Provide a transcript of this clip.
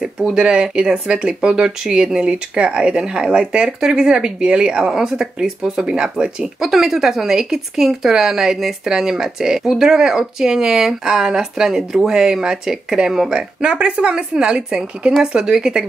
Púdre, jeden svetlý pod oči, jedny líčka a jeden highlighter, ktorý vyzerá byť biely, ale on sa tak prispôsobí na pleti. Potom je tu táto Naked Skin, ktorá na jednej strane máte púdrové odtiene a na strane druhej máte krémové. No a presúvame sa na licenky. Keď ma sledujete, tak